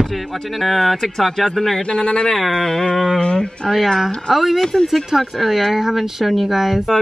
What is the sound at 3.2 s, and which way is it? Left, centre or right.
Speech, left.